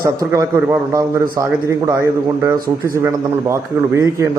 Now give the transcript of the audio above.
ശത്രുക്കളൊക്കെ ഒരുപാട് ഉണ്ടാകുന്നൊരു സാഹചര്യം കൂടെ ആയതുകൊണ്ട് സൂക്ഷിച്ച് വേണം നമ്മൾ വാക്കുകൾ ഉപയോഗിക്കേണ്ടത്.